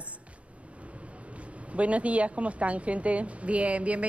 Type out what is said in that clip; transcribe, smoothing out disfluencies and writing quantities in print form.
Buenos días, ¿cómo están, gente? Bien, bienvenidos.